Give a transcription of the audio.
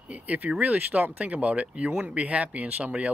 If you really stop and think about it, you wouldn't be happy in somebody